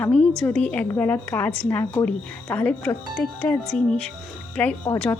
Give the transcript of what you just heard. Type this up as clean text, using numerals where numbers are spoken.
আমি যদি একবেলা কাজ না করি তাহলে প্রত্যেকটা জিনিস প্রায় অযত্ন।